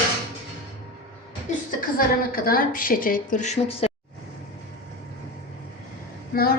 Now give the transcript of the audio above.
Üstü kızarana kadar pişecek. Görüşmek üzere. Nar.